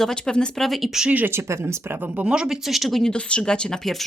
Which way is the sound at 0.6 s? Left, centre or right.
Centre.